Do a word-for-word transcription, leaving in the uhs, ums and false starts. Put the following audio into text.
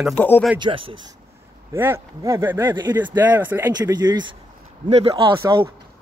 And I've got all their addresses. Yeah, there, there, the idiots there. That's the entry they use. Never arsehole.